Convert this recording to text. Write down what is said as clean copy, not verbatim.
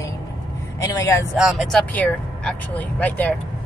Anyway, guys, it's up here, actually, right there.